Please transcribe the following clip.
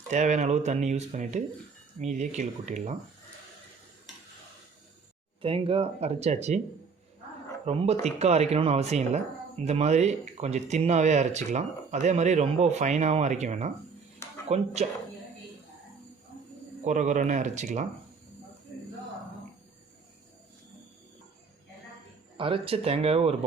தேவையான அளவு தண்ணி யூஸ் பண்ணிவிட்டு மீதியை கீழே கொட்டிடலாம். தேங்காய் அரைச்சாச்சு. ரொம்ப திக்காக அரைக்கணும்னு அவசியம் இல்லை. இந்த மாதிரி கொஞ்சம் தின்னாகவே அரைச்சிக்கலாம். அதே மாதிரி ரொம்ப ஃபைனாகவும் அரைக்க வேணாம், கொஞ்சம் கொர கொரன்னு அரைச்சிக்கலாம். அரைச்ச தேங்காயை ஒரு